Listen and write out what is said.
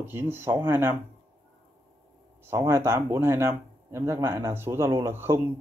9625 628 425. Em nhắc lại là số Zalo là.